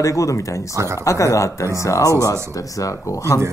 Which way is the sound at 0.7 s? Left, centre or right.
Right.